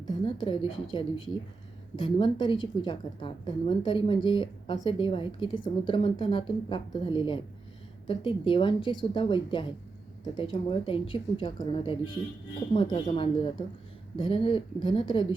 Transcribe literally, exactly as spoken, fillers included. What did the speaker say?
धनत्रयोदशीच्या दिवशी धन्वंतरीची पूजा करतात. धन्वंतरी म्हणजे असे देव आहेत की ते समुद्रमंथनातून प्राप्त झालेले आहेत, तर ते देवांचे सुद्धा वैद्य आहेत. तर त्याच्यामुळं त्यांची पूजा करणं त्या दिवशी खूप महत्त्वाचं मानलं जातं. धन धनत्रयोदशी.